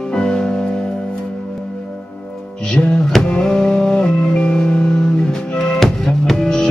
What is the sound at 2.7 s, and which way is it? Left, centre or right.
Music, left.